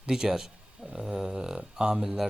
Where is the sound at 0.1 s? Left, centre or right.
Centre.